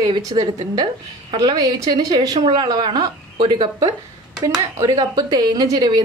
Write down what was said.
വേവിച്ചതെടുത്തിട്ടുണ്ട്. കടല വേവിച്ചതിന് ശേഷമുള്ള അളവാണ് 1 കപ്പ്. പിന്നെ 1 കപ്പ് തേങ്ങ ചിരവിയത്.